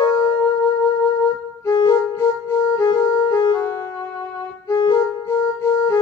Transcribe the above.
(no speech)